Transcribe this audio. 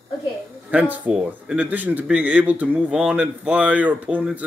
Okay. Henceforth, in addition to being able to move on and fire your opponent's